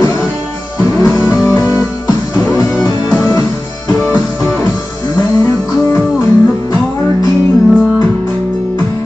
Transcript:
Met a girl in the parking lot.